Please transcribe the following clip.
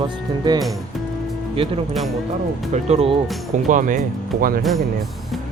좋았을 텐데 얘들은 그냥 뭐 따로 별도로 공구함에 보관을 해야겠네요.